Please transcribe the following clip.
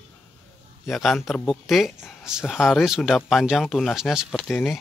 Ya kan, terbukti sehari sudah panjang tunasnya seperti ini.